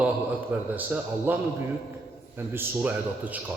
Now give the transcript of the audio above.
Ekber dese Allah mı büyük? Yani bir soru edatı çıkar.